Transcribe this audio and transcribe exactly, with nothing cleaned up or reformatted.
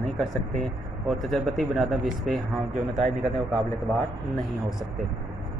नहीं कर सकते और तजर्बाती बुनियादों पर इस पर हम जो नताइज निकलते हैं वो काबिल एतबार नहीं हो सकते।